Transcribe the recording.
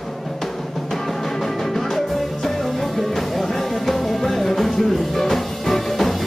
Like a ring-tailed monkey or hanging from a bamboo tree.